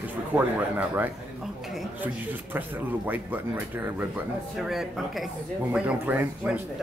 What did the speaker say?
It's recording right now, right? Okay. So you just press that little white button right there, red button. The red, okay. When we're done playing,